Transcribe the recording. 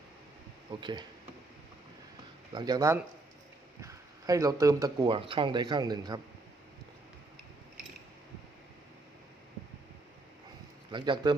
โอเค หลังจากนั้น ให้เราเติมตะกั่วข้างใดข้างหนึ่งครับ หลังจากเติม